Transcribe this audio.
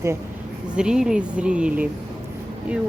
Зрілі, зрілі. І